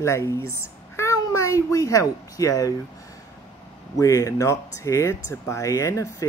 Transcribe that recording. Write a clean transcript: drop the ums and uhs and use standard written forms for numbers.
Please, how may we help you? We're not here to buy anything.